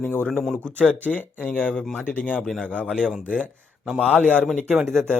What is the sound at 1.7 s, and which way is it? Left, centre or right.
Speech, centre.